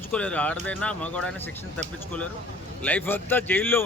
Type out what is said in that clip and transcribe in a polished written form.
తప్పించుకోలేరు. ఆడదైనా మగవాడైనా శిక్షను తప్పించుకోలేరు. లైఫ్ అంతా జైల్లో.